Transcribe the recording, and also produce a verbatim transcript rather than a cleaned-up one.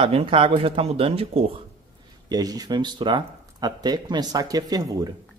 Tá vendo que a água já tá mudando de cor. E a gente vai misturar até começar aqui a fervura.